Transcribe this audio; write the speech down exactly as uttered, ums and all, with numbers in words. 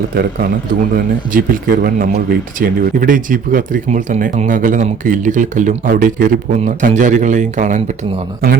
തിരക്കാണ്. അതുകൊണ്ട് തന്നെ ജീപ്പിൽ കയറുവാൻ നമ്മൾ വെയിറ്റ് ചെയ്യേണ്ടി വരും. ഇവിടെ ഈ ജീപ്പ് കാത്തിരിക്കുമ്പോൾ തന്നെ അങ്ങകലെ നമുക്ക് ഇല്ലിക്കൽ കല്ലും അവിടെ കയറി പോകുന്ന സഞ്ചാരികളെയും കാണാൻ പറ്റുന്നതാണ്. അങ്ങനെ.